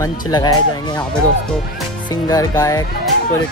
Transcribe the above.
मंच लगाए जाएंगे यहाँ पे दोस्तों, सिंगर, गायक,